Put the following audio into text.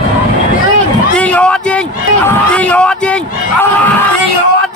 ยิงโอดยิง ยิงโอดยิง ยิงโอด